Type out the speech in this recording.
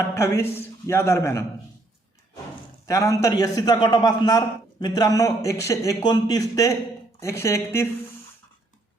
28 या दरम्यान. त्यानंतर SCचा कट ऑफ असणार मित्रांनो 129 ते 131.